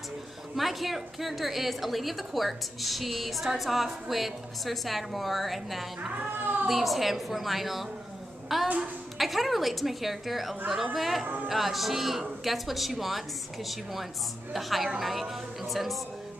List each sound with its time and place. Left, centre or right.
0.6 s a woman's voice: centre
8.6 s a child's voice: right
9.2 s a woman's voice: centre
14.5 s a woman's voice: centre